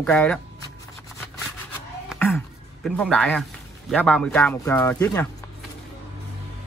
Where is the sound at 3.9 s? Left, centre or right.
Centre.